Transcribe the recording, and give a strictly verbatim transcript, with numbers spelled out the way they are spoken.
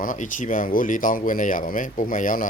နော် Ichiban ကိုလေးသောင်းခွဲနဲ့ရပါမယ်ပုံမှန်ရောင်းတာ။